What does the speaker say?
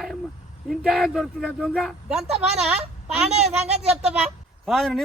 ఇంత దొరుకుతుందా దొంగ? గంత పానా పానే సంగతి చెప్తా. కాదు.